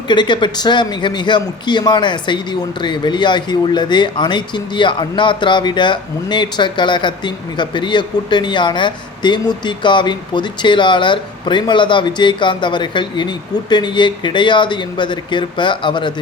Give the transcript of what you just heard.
கிடைக்கப்பெற்ற மிக மிக முக்கியமான செய்தி ஒன்று வெளியாகியுள்ளது. அனைத்திந்திய அண்ணா திராவிட முன்னேற்ற கழகத்தின் மிகப்பெரிய கூட்டணியான தேமுதிகவின் பொதுச் செயலாளர் பிரேமலதா விஜயகாந்த் அவர்கள் இனி கூட்டணியே கிடையாது என்பதற்கேற்ப அவரது